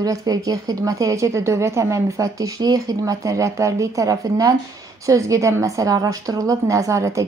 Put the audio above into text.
Dövlət Vergi Xidməti, eləcə də Dövlət Əmək Müfəttişliyi Xidmətinin rəhbərliyi tərəfindən sözügedən məsələ araşdırılıb, nəzarətə.